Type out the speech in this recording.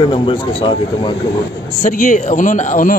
Numbers के साथ एतमाद का वोट। सर, ये उन्होंने।